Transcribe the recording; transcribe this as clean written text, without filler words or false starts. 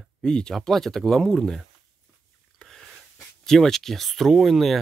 Видите, а платья-то гламурные. Девочки стройные.